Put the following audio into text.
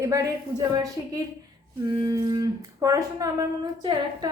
এবারে পূজাবার্ষিকীর পড়াশোনা আমার মনে হচ্ছে আর একটা।